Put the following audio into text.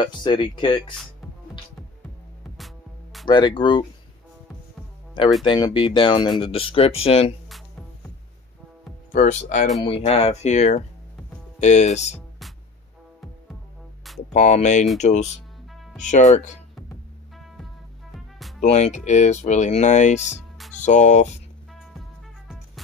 City Kicks Reddit group. Everything will be down in the description. First item we have here is the Palm Angels Shark. Blank is really nice, soft.